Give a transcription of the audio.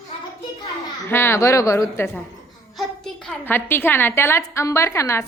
हां, बरोबर, उत्तर सांग. हत्तीखाना. हत्तीखाना, त्यालाच अंबारखाना.